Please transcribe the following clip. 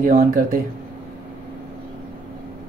On करते।